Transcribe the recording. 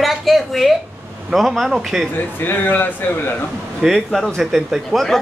¿Qué fue? No, mano, que... Sí le vio la cédula, ¿no? Sí, claro, 74,